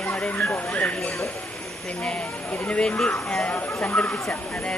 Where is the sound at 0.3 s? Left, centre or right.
Left.